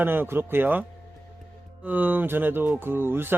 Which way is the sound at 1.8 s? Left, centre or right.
Right.